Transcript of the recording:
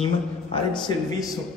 Área de serviço.